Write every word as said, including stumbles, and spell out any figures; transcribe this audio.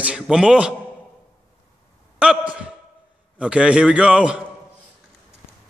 One more. Up. Okay, here we go.